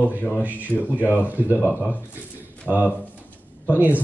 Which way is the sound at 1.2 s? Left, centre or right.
Right.